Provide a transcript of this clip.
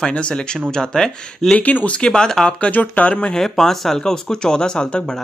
Final selection हो जाता है, लेकिन उसके बाद आपका जो टर्म है 5 साल का उसको 14 साल तक बढ़ा।